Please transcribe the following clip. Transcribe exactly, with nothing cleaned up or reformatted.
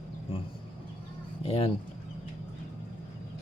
Hmm. Ayan.